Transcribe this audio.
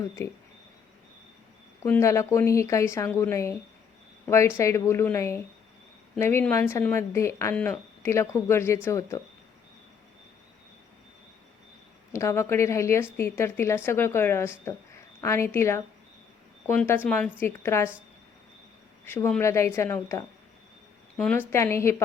होते. कुंदाला कोणीही काही सांगू नये, वाईट साईड बोलू नये. नवीन माणसांमध्ये आणणं तिला खूप गरजेचं होतं. गावाकडे राहिली असती तर तिला सगळं कळलं असतं आणि तिला कोणताच मानसिक त्रास शुभमला द्यायचा नव्हता. म्हणूनच त्याने हे.